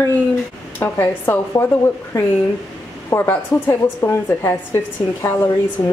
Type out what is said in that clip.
Cream. Okay, so for the whipped cream, for about 2 tablespoons, it has 15 calories.